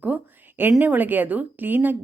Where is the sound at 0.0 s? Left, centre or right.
Right.